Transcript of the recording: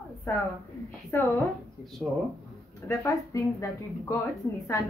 Sawa. So the first thing that we've got ni.